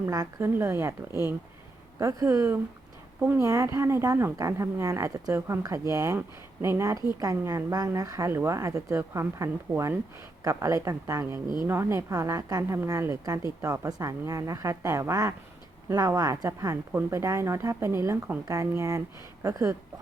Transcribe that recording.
รักขึ้นเลยอะตัวเอง ก็คือพรุ่งนี้ถ้าในด้านของการทำงานอาจจะเจอความขัดแย้งในหน้าที่การงานบ้างนะคะ หรือว่าอาจจะเจอความผันผวนกับอะไรต่างๆ อย่างนี้เนาะในภาระการทำงานหรือการติดต่อประสานงานนะคะ แต่ว่า เราอ่ะจะผ่านพ้นไปได้เนาะถ้าเป็นในเรื่องของการงานก็คือ